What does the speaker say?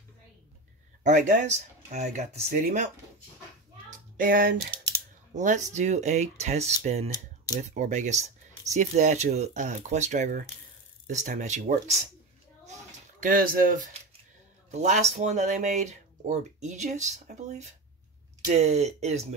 Alright guys, I got the stadium out. And let's do a test spin with Orb Aegis. See if the actual quest driver this time actually works. Because of the last one that they made, Orb Aegis, I believe, it is.